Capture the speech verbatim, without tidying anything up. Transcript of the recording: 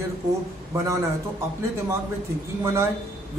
को बनाना है। तो अपने दिमाग में थिंकिंग बनाए।